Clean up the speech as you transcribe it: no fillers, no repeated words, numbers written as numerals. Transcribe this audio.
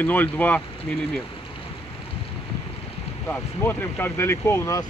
0,2 миллиметра. Так, смотрим, как далеко у нас.